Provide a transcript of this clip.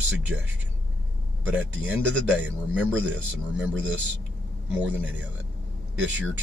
Suggestion. But at the end of the day, and remember this, and remember this more than any of it, it's your